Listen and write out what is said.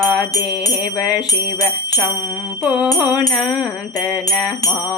Deva Shiva Shambho Nandana.